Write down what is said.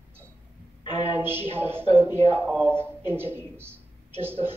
And she had a phobia of interviews, just the